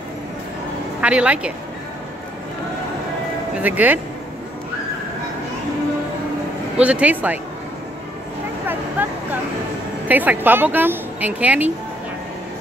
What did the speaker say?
How do you like it? Is it good? What does it taste like? Tastes like bubble gum. Tastes like bubble gum and candy? Yeah.